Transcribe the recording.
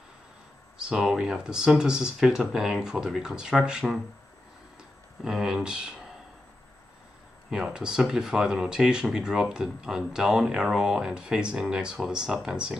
So we have the synthesis filterbank for the reconstruction, and yeah, to simplify the notation, we drop the down arrow and phase index for the subband